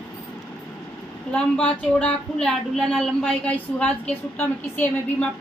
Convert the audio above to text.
लंबा चौड़ा खुला डुला ना लंबाई का इशू आज के सूटां में किसे में भी।